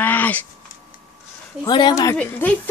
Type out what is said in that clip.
Whatever. They.